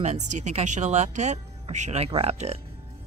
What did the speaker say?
Do you think I should have left it or should I grabbed it?